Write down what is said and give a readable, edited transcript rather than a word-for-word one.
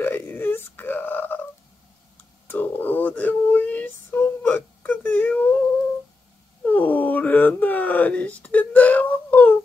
ないですか。どうでもいい質問ばっかでよ。俺は何してんだよ。